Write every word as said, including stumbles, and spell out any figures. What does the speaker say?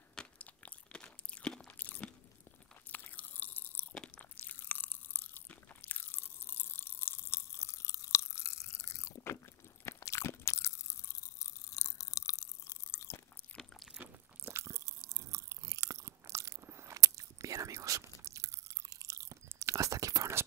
Bien amigos, hasta aquí fueron las